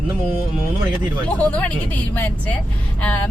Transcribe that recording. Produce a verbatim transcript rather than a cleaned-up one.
ഇന്ന് മൂ- മൂന്ന് മണിക്ക് തീരുമാനിച്ചു. മൂന്ന് മണിക്ക് തീരുമാനിച്ചേ. ആ,